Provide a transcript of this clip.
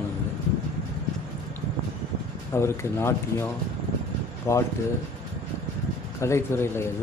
அவருக்கு நாட்டியம், பாட்டு, கலைத்துறையில்.